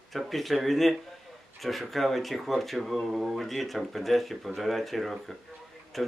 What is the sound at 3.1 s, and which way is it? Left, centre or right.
Speech, centre.